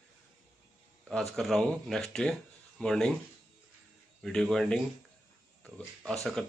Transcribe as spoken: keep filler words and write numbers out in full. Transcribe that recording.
आज कर रहा हूँ next day morning video को एंडिंग। तो आशा करता।